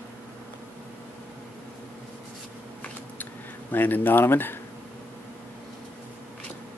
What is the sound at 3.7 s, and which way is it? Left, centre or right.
Speech, left.